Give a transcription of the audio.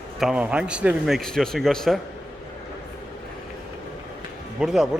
Tamam. Hangisine binmek istiyorsun, göster. Burada, burada.